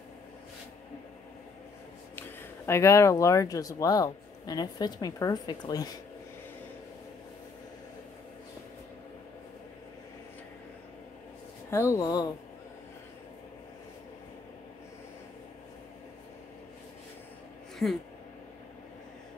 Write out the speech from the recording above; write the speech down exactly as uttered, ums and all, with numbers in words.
I got a large as well, and it fits me perfectly. Hello.